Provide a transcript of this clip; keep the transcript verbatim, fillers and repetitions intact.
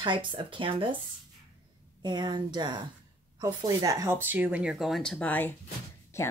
Types of canvas, and uh, hopefully that helps you when you're going to buy canvas.